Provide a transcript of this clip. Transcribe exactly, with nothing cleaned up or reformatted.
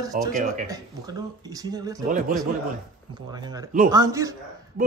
Oke, oke. Eh, buka dong isinya, lihat. Boleh, boleh, boleh, boleh. Mumpung orangnya nggak ada. Loh. Anjir.